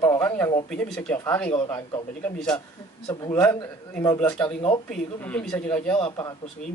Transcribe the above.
Orang yang ngopinya bisa tiap hari kalau kantor, berarti kan bisa sebulan 15 kali ngopi, itu mungkin bisa kira-kira 800.000.